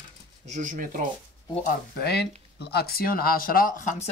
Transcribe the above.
2 متر و40، الاكسيون 10 5.